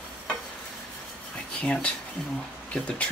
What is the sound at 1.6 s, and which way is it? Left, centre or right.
Speech, centre.